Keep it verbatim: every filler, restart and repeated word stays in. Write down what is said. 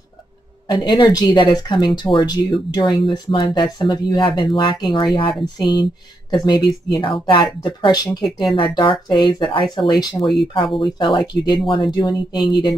An energy that is coming towards you during this month that some of you have been lacking or you haven't seen, because maybe, you know, that depression kicked in, that dark phase, that isolation where you probably felt like you didn't want to do anything, you didn't.